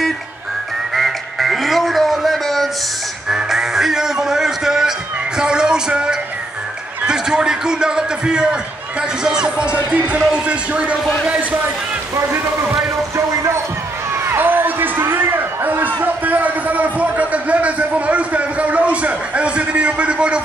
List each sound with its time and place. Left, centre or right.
0.9 s music: centre
3.3 s music: centre
7.1 s a sound: centre
9.2 s speech: centre
14.3 s a man's voice: right; by 20.4 s centre